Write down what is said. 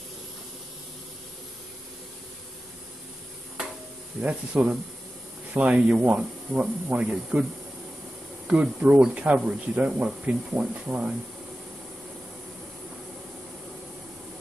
See, that's the sort of flame you want. You want to get good broad coverage. You don't want a pinpoint flame.